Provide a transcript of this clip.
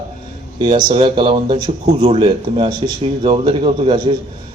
हे या सगळ्या कलावंतांशी खूप जोडले आहेत. तर मी आशिषची जबाबदारी करतो की आशिष.